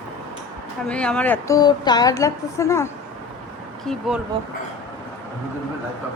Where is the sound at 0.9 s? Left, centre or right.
Centre.